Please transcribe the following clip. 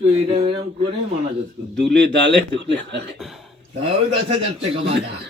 এরম এরম করে মানাজত করতো। দুলে দালে দুলে দালে। তাও 10,000 টাকা বাধা।